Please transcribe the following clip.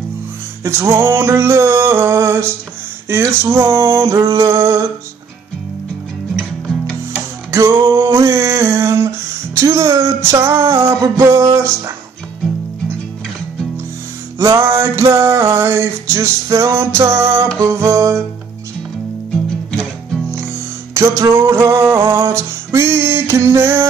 It's wanderlust, it's wanderlust. Going to the top or bust. Like life just fell on top of us. Cutthroat hearts, we can never.